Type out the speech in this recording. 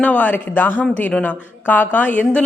వారికి దాహం తీరునా? కాక.